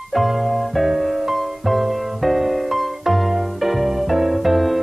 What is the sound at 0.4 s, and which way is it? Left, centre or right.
Music, centre.